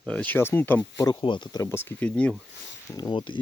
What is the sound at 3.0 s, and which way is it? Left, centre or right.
Speech, left.